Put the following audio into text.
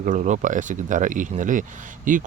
ಲೋಪ ಎಸಗಿದ್ದಾರೆ. ಈ ಹಿನ್ನೆಲೆ ಈ.